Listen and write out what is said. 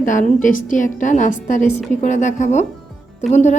দারুণ টেস্টি একটা নাস্তা রেসিপি করে দেখাবো। তো বন্ধুরা,